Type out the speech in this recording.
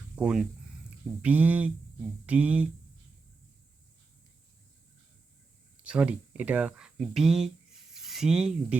কোণ BD, sorry এটা BCD।